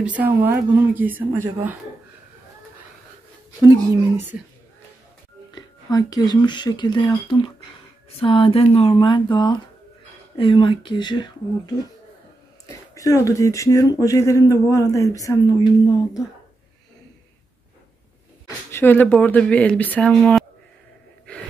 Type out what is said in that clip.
Elbisem var. Bunu mu giysem acaba? Bunu giyeyim en iyisi. Makyajımı şu şekilde yaptım. Sade, normal, doğal ev makyajı oldu. Güzel oldu diye düşünüyorum. Ojelerim de bu arada elbisemle uyumlu oldu. Şöyle bordo bir elbisem var.